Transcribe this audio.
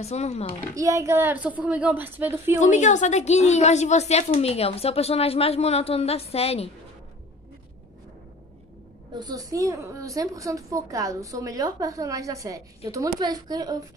Normal. E aí, galera, sou Formigão, participei do filme. Formigão, sai daqui, ninguém gosta de você, Formigão. Você é o personagem mais monótono da série. Eu sou 100% focado, sou o melhor personagem da série. Eu tô muito feliz porque eu